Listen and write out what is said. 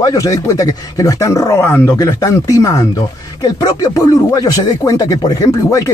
Se dé cuenta que lo están robando, que lo están timando. Que el propio pueblo uruguayo se dé cuenta que, por ejemplo, igual que